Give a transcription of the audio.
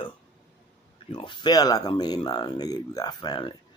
You don't feel like $1 million, nigga, if you got family.